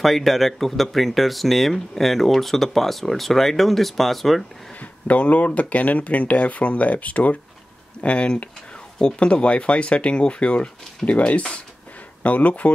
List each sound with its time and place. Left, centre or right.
0.0 s speech: centre
5.0 s speech: left